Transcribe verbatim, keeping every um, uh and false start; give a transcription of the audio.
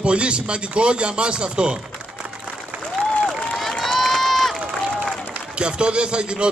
Πολύ σημαντικό για μας αυτό. Και αυτό δεν θα γινόταν.